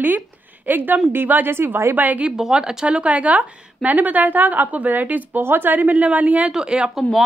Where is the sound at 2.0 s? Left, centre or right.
Right.